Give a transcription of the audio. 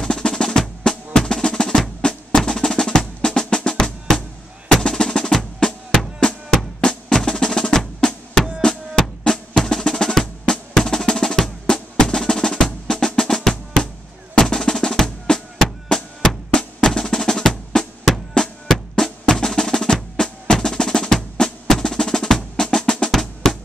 (no speech)